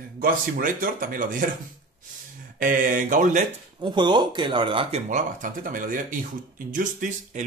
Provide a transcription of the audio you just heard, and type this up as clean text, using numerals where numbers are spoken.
Goat Simulator también lo dieron. Gauntlet, un juego que la verdad que mola bastante, también lo dieron. Injustice, el